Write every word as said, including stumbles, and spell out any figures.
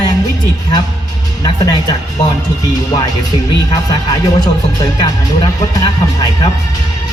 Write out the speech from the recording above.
งวิจิตรครับ นักแสดงจาก Born to be Wild The Series ครับ สาขาเยาวชนส่งเสริมการอนุรักษ์วัฒนธรรมไทยครับ